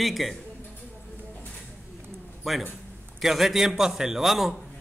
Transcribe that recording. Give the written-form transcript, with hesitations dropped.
Bueno, que os dé tiempo a hacerlo, vamos.